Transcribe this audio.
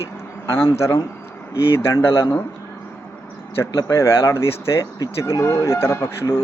అనంతరం ఈ దండలను చెట్లపై వేలాడదీస్తే పిచ్చుకలు, ఇతర పక్షులు.